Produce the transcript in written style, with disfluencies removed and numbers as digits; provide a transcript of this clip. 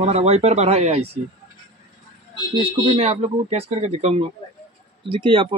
हमारा वाइपर भरा है आईसी, तो इसको भी मैं आप लोगों को टेस्ट करके दिखाऊंगा। तो देखिए यहाँ पर।